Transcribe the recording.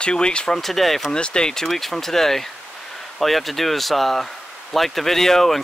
2 weeks from today, from this date, 2 weeks from today. All you have to do is like the video and